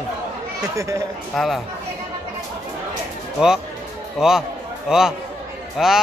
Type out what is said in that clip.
Olha lá. Ó, ó, ó. Ah.